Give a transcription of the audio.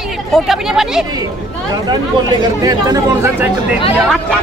Photo भी नहीं बनी। ज्यादा नहीं बोलने करते, इतने कौन सा चेक दे दिया।